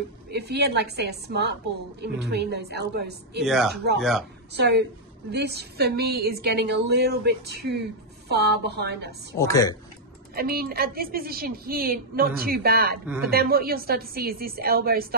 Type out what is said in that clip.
If he had, like, say, a SmartBall in between those elbows, it would drop. Yeah. So this, for me, is getting a little bit too far behind us. Okay. Right? I mean, at this position here, not too bad. But then what you'll start to see is this elbow